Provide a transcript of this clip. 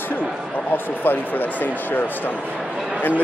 Too are also fighting for that same share of stomach. And the